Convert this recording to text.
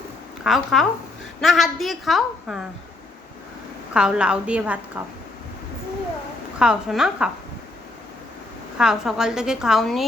খাও খাও, না হাত দিয়ে খাও, হ্যাঁ খাও, লাউ দিয়ে ভাত খাও, খাও সোনা, খাও খাও, সকাল থেকে খাওনি।